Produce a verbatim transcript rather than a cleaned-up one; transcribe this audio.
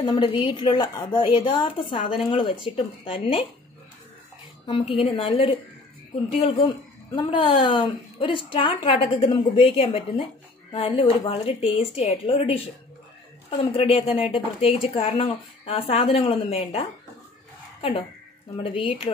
നമ്മുടെ വീട്ടിലുള്ള അത് യഥാർത്ഥ സാധനങ്ങൾ വെച്ചിട്ടും തന്നെ നമുക്കിങ്ങനെ നല്ലൊരു കുട്ടികൾക്കും നമ്മുടെ ഒരു സ്റ്റാർട്ടറായിട്ടൊക്കെ നമുക്ക് ഉപയോഗിക്കാൻ പറ്റുന്ന നല്ല ഒരു വളരെ ടേസ്റ്റി ആയിട്ടുള്ള ഒരു ഡിഷ്. അപ്പോൾ നമുക്ക് റെഡിയാക്കാനായിട്ട് പ്രത്യേകിച്ച് കാരണങ്ങൾ സാധനങ്ങളൊന്നും വേണ്ട. കണ്ടോ, നമ്മുടെ വീട്ടിലുള്ള.